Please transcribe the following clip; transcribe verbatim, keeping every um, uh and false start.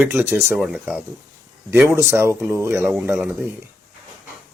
ఇట్లు చేసేవాడిని కాదు. దేవుడు సేవకులు ఎలా ఉండాలన్నది.